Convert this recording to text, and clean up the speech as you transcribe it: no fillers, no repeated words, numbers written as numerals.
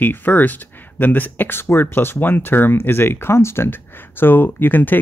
first, then this x squared plus 1 term is a constant. So you can take